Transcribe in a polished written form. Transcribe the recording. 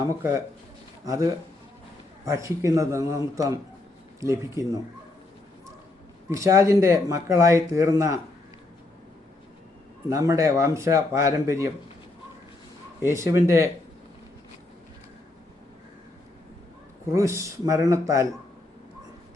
നമുക്ക് അത് ഭക്ഷിക്കുന്നത് നിമിത്തം ലഭിക്കുന്നു. പിശാചിന്റെ മക്കളായി തീർന്ന നമ്മുടെ വംശ പാരമ്പര്യം യേശുവിന്റെ ക്രൂശ് മരണത്താൽ.